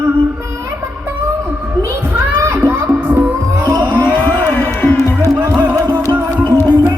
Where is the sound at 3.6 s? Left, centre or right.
Right.